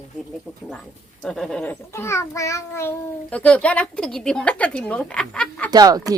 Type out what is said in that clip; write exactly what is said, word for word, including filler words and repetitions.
กินได้กูหลาน เออเกือบเจ้านะถึงกินติมน่าจะทิมลง เจ้าที่